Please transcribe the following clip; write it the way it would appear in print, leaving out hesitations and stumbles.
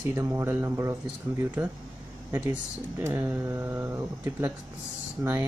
See the model number of this computer, that is Optiplex 9